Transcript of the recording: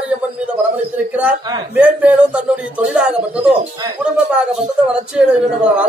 அம்மன் மீது வரவழைத்திருக்கிறார். மேன்மேலும் தன்னுடைய தொழிலாகப்பட்டதோ குடும்பமாகப்பட்டதோ வளர்ச்சி அடைய வேண்டும்.